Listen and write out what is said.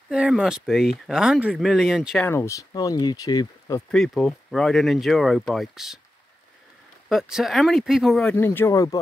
There must be 100 million channels on YouTube of people riding enduro bikes. But how many people ride an enduro bike?